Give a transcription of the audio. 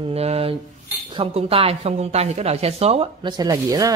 Không cung tay, không cung tay thì cái đời xe số á, nó sẽ là dĩa nó.